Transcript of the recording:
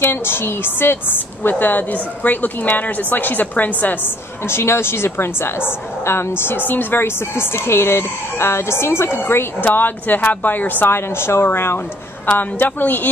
She sits with these great looking manners. It's like she's a princess, and she knows she's a princess. She seems very sophisticated. Just seems like a great dog to have by your side and show around. Definitely.